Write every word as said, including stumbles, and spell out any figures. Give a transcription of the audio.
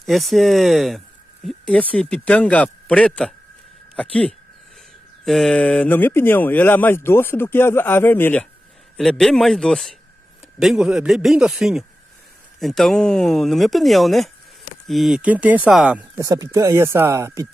Esse, esse pitanga preta aqui, é, na minha opinião, ela é mais doce do que a, a vermelha. Ela é bem mais doce, bem, bem, bem docinho. Então, na minha opinião, né? E quem tem essa, essa pitanga, essa pitanga